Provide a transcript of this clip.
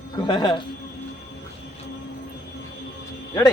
Ready.